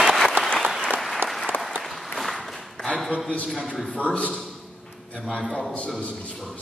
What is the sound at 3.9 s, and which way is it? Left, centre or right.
Speech, left.